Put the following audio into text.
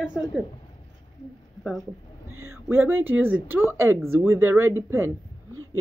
We are going to use two eggs with the red pen.